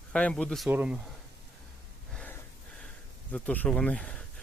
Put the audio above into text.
Хай їм буде соромно за те, що вони.